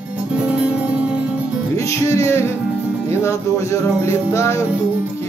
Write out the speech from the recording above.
Вечереет, и над озером летают утки.